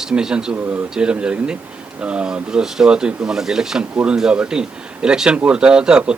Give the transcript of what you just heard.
Estimations చేయడం జరిగింది. దురదృష్టవశాత్తు ఇప్పుడు మనకు ఎలక్షన్ కోడ్ ఉంది కాబట్టి ఎలక్షన్ కోడ్ తర్వాత కొత్త.